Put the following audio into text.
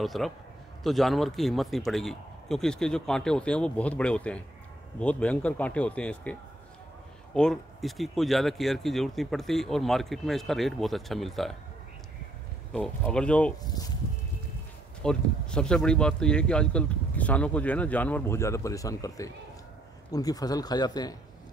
तरफ, तो जानवर की हिम्मत नहीं पड़ेगी, क्योंकि इसके जो कांटे होते हैं वो बहुत बड़े होते हैं, बहुत भयंकर कांटे होते हैं इसके, और इसकी कोई ज़्यादा केयर की ज़रूरत नहीं पड़ती और मार्केट में इसका रेट बहुत अच्छा मिलता है। तो अगर जो, और सबसे बड़ी बात तो ये है कि आजकल किसानों को जो है ना जानवर बहुत ज़्यादा परेशान करते हैं, उनकी फसल खा जाते हैं।